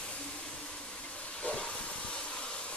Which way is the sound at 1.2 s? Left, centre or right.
Left.